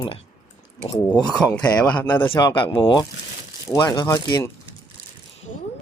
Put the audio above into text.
โอ้โห ของแท้ว่ะน่าจะชอบกากหมู อ้วนค่อยๆกิน